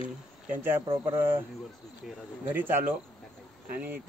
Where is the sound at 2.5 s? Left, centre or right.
Right.